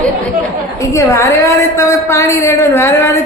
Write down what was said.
એ કે વારે વારે તમે પાણી રેડો ને વારે વારે.